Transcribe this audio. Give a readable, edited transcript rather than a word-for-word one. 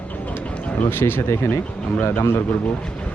এবং সেই সাথে এখানে আমরা দাম দর করব।